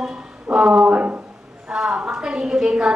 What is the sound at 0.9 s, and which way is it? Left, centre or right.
A woman's voice, right.